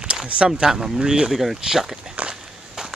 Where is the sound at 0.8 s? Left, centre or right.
Centre.